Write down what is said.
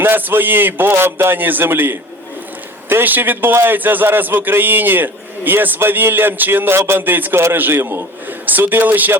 На своїй Богом даній землі. Те, що відбувається зараз в Україні, є свавіллям чинного бандитського режиму. Судилища.